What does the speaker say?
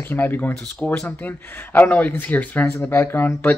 He might be going to school or something. I don't know. You can see his parents in the background. But